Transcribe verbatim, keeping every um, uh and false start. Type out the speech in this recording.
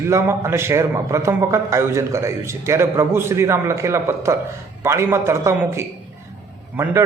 જિલ્લામાં અને શહેરમાં પ્રથમ વખત આયોજન કરાયું છે, ત્યારે પ્રભુ શ્રીરામ લખેલા પથ્થર પાણીમાં તરતા મૂકી મંડળ.